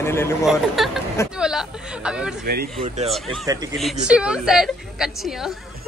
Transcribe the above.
ले लूंगा और बोला अभी very good, aesthetically beautiful. Shivam said कच्छियां।